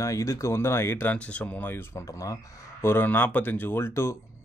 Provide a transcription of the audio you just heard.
இதுக்கு வந்து நான் 8 transistor mono use பண்ணுறேன்னா ஒரு 45 வோல்ட்டு.